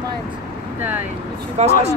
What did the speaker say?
Dein. Was hast